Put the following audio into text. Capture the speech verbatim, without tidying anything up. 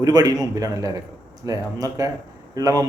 ഒരു പടി മുമ്പിലാണ് എല്ലാവരേക്കാളും, അല്ലേ? അന്നൊക്കെ ഉള്ള.